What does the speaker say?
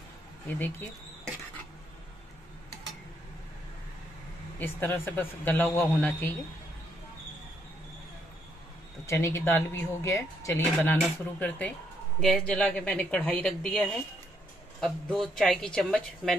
ये देखिए, इस तरह से बस गला हुआ होना चाहिए। तो चने की दाल भी हो गया है। चलिए बनाना शुरू करते हैं। गैस जला के मैंने कढ़ाई रख दिया है। अब 2 चाय की चम्मच मैंने